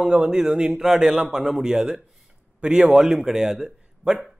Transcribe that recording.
வந்து இது வந்து இன்ட்ராடே எல்லாம் பண்ண முடியாது, பெரிய வால்யூம் கிடையாது. பட்